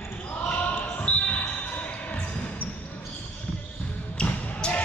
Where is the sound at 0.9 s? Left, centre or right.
Left.